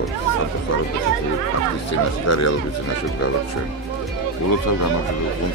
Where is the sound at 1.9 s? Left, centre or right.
Left.